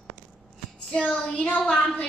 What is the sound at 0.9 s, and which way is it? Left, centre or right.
Child singing, centre.